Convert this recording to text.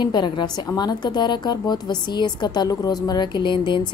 Paragraph से। अमानत का दायरा कार बहुत वसी है। इसका ताल्लुक रोज़मर्रा के लेन देन से।